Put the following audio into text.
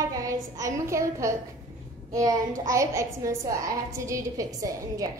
Hi guys, I'm Michaela Cook, and I have eczema, so I have to do Dupixent injection.